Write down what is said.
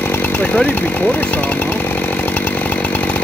It's like ready to be quarter saw now.